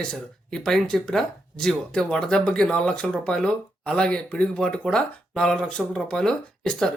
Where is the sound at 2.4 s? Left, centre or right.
Left.